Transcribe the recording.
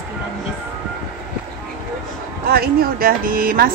Ini udah dimasak.